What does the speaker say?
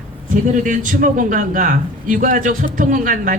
제대로 된 추모 공간과 유가족 소통 공간.